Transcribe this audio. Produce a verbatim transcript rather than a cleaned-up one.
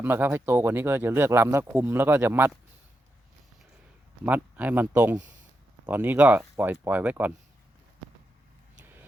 นะครับ ให้โตกว่านี้ก็จะเลือกลำแล้วคุมแล้วก็จะมัด มัดให้มันตรง ตอนนี้ก็ปล่อยปล่อยไว้ก่อน